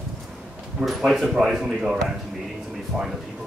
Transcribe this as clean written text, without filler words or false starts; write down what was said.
We're quite surprised when we go around to meetings and we find that people